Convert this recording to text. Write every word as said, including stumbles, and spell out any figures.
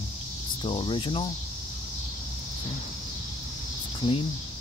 Still original. See? It's clean.